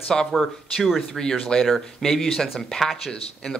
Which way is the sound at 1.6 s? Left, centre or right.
Centre.